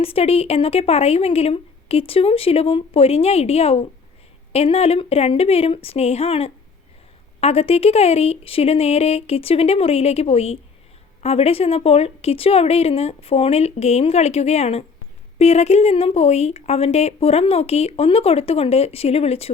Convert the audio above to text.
Study എന്നൊക്കെ പറയുമെങ്കിലും കിച്ചുവും ശിലുവും പൊരിഞ്ഞ ഇടിയാവും. എന്നാലും രണ്ടുപേരും സ്നേഹമാണ്. അകത്തേക്ക് കയറി ശിലു നേരെ കിച്ചുവിന്റെ മുറിയിലേക്ക് പോയി. അവിടെ ചെന്നപ്പോൾ കിച്ചു അവിടെ ഇരുന്ന് ഫോണിൽ ഗെയിം കളിക്കുകയാണ്. പിറകിൽ നിന്നും പോയി അവന്റെ പുറം നോക്കി ഒന്ന് കൊടുത്തുകൊണ്ട് ശിലു വിളിച്ചു.